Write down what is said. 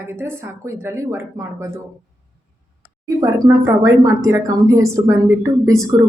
ಆಗಿದ್ದರೆ ಸಾಕು, ಇದರಲ್ಲಿ ವರ್ಕ್ ಮಾಡ್ಬೋದು. ಈ ವರ್ಕ್ನ ಪ್ರೊವೈಡ್ ಮಾಡ್ತಿರೋ ಕಂಪ್ನಿ ಹೆಸರು ಬಂದುಬಿಟ್ಟು ಬಿಸ್ಗುರು.